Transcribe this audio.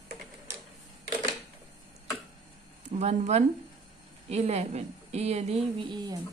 1 1 11, ELEVEN.